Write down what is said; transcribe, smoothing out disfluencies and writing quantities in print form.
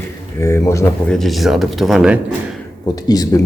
Można powiedzieć, zaadoptowane pod izby.